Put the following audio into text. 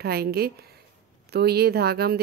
उठाएंगे। तो ये धागा हम।